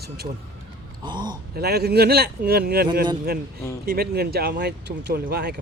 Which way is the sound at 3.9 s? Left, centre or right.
Right.